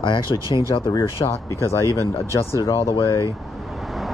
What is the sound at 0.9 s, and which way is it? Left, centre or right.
Speech, left.